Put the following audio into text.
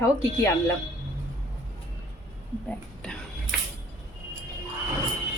কি কি আনলাম ব্যাগটা।